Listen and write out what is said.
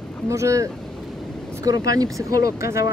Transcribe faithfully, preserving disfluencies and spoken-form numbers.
A może skoro pani psycholog kazała